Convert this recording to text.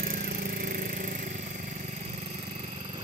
(no speech)